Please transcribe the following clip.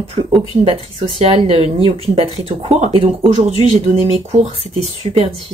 Plus aucune batterie sociale, ni aucune batterie tout court. Et donc aujourd'hui, j'ai donné mes cours, c'était super difficile.